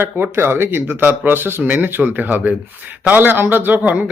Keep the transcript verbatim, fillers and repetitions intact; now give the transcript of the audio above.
করতে হবে, কিন্তু তার প্রসেস মেনে চলতে হবে। তাহলে আমরা যখন